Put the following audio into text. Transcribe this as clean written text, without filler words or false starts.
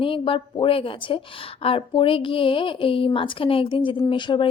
অনেকবার পড়ে গেছে। আর পড়ে গিয়ে এই মাঝখানে একদিন যেদিন মেসোর বাড়ি।